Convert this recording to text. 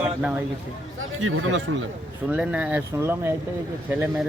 ঘটনা হয়ে গেছে। কি ঘটনা শুনলেন? শুনলেন, শুনলাম এই তো, এই যে ছেলে মেরে।